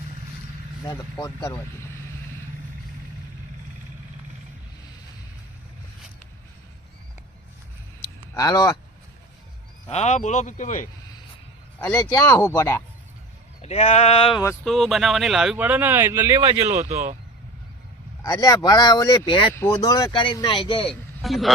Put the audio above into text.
ના, ફોન કરવા દે. હાલો. હા, બોલો પિત્તુભાઈ. અલે, ક્યાં હું પડ્યા? એટલે આ વસ્તુ બનાવવાની લાવવી પડે ને, એટલે લેવા ગયેલો હતો. અલ્યા ભડા, ઓલી ભેંસ પોદોળો કરીને નાઈ જાય.